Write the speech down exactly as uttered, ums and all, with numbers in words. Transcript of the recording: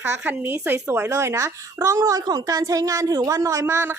คะคันนี้สวยๆเลยนะ ร่องรอยของการใช้งานถือว่าน้อยมากนะคะ